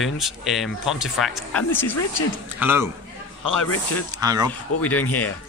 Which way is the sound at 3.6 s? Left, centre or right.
Left.